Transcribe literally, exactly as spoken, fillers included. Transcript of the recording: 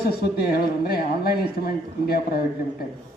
ಸುದ್ದಿ ಹೇಳೋದಂದರೆ Online Instrument India Private Limited.